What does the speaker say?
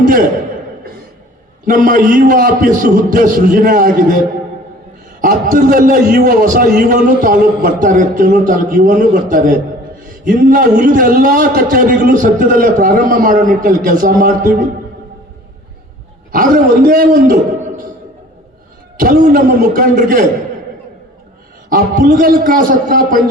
ಹಿಂದೆ ನಮ್ಮ EO office ಹುದ್ದೆ ಸೃಜನೆ ಆಗಿದೆ. ಹತ್ತಿರದಲ್ಲೇ ಇಒ, ಹೊಸ ಇವನು ತಾಲೂಕು ಬರ್ತಾರೆ, ಚೇಳೂರು ತಾಲೂಕು ಇವನು ಬರ್ತಾರೆ. ಇನ್ನ ಉಳಿದ ಎಲ್ಲಾ ಕಚೇರಿಗಳು ಸದ್ಯದಲ್ಲೇ ಪ್ರಾರಂಭ ಮಾಡೋ ನಿಟ್ಟಿನಲ್ಲಿ ಕೆಲಸ ಮಾಡ್ತೀವಿ. ಆದ್ರೆ ಒಂದೇ ಒಂದು, ಕೆಲವು ನಮ್ಮ ಮುಖಂಡರಿಗೆ ಆ ಪುಲ್ಗಲ್ ಕ್ರಾಸ್ ಹತ್ರ.